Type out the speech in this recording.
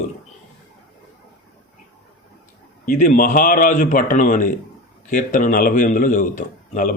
ఇది మహారాజు పట్టణం అని కీర్తన 48లో చదువుతాం.